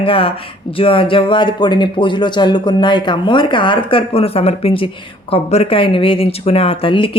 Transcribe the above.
జవ్వాది పొడిని పూజలో చల్లుకున్న ఇక అమ్మవారికి హారతి కర్పూరం సమర్పించి కొబ్బరికాయ నివేదించుకుని ఆ తల్లికి.